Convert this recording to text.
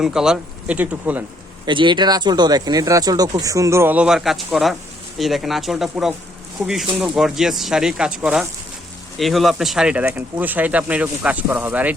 Colour, এটা একটু খোলেন। এই যে এটার আঁচলটাও দেখেন, এটার আঁচলটাও খুব সুন্দর অল ওভার কাজ করা। এই যে দেখেন আঁচলটা পুরো খুবই সুন্দর গর্জিয়াস শাড়ি কাজ করা। এই হলো আপনার শাড়িটা দেখেন, পুরো শাড়িটা আপনার এরকম কাজ করা হবে। আর